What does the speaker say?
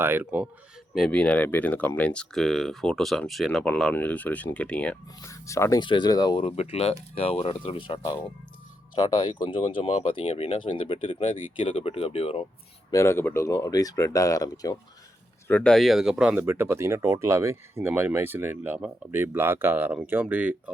ஆயிருக்கும். மேபி நிறைய பேர் இந்த கம்ப்ளைண்ட்ஸ்க்கு ஃபோட்டோஸ் அனுப்பிச்சு என்ன பண்ணலாம் அப்படின்னு சொல்லி சொல்யூஷன் கேட்டீங்க. ஸ்டார்டிங் ஸ்டேஜில் ஏதாவது ஒரு பெட்டில் ஏதாவது ஒரு இடத்துல அப்படி ஸ்டார்ட் ஆகும். ஸ்டார்ட் ஆகி கொஞ்சம் கொஞ்சமாக பார்த்தீங்க அப்படின்னா, ஸோ இந்த பெட் இருக்குன்னா இதுக்கு கீழே இருக்க பெட்டுக்கு அப்படியே வரும், மேலே இருக்க பெட்டு வரும், அப்படியே ஸ்ப்ரெட் ஆக ஆரம்பிக்கும். ஸ்ப்ரெட் ஆகி அதுக்கப்புறம் அந்த பெட்டை பார்த்தீங்கன்னா டோட்டலாகவே இந்த மாதிரி மைசில் இல்லாமல் அப்படியே பிளாக் ஆக ஆரம்பிக்கும். அப்படியே.